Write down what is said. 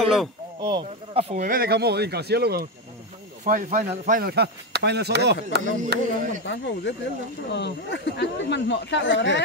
Lo. Oh, a fu ve ne ka mo in ka sia lo. Final final kha final so. Man mo thlak lo.